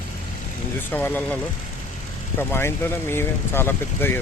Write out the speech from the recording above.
నేను చూసిన వాళ్ళలో ఇంకా మా ఇంట్లోనే మేమే చాలా పెద్దగా.